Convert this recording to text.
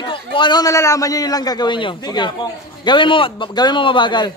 Kung ano nalalaman nyo, yun lang gagawin nyo. Sige. Gawin mo mabagal.